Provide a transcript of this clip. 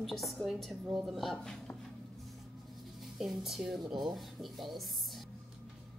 I'm just going to roll them up into little meatballs.